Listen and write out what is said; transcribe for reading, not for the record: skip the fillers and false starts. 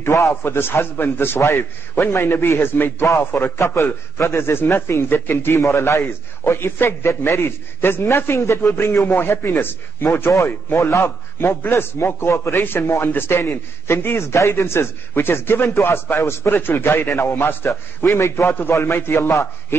Dua for this husband, this wife. When my Nabi has made dua for a couple, brothers, there's nothing that can demoralize or affect that marriage. There's nothing that will bring you more happiness, more joy, more love, more bliss, more cooperation, more understanding than these guidances which is given to us by our spiritual guide and our master. We make dua to the Almighty Allah. He